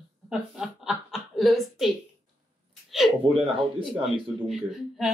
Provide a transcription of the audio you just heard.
Lustig. Obwohl deine Haut ist gar nicht so dunkel.